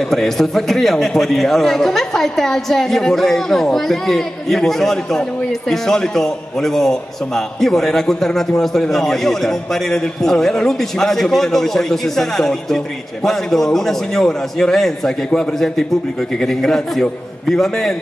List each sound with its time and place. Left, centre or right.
0.1 s a man's voice: centre